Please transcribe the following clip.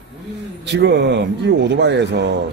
지금 이 오토바이에서.